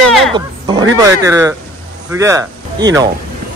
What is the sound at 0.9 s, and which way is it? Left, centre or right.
Speech, centre.